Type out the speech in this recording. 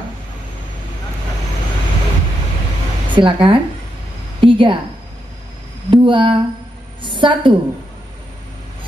Silakan. 3, 2, 1.